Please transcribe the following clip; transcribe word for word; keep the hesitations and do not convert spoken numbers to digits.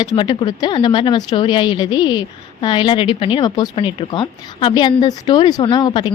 மட்டும் கொடுத்து அந்த மாதிரி நம்ம ஸ்டோரியாக எழுதி எல்லாம் ரெடி பண்ணி நம்ம போஸ்ட் பண்ணிகிட்ருக்கோம். அப்படி அந்த ஸ்டோரி சொன்னவங்க பார்த்திங்கன்னா.